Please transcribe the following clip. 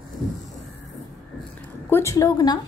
कुछ लोग ना।